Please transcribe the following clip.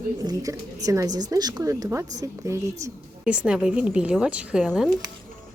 Літр. Ціна зі знижкою 29. Кисневий відбілювач Хелен.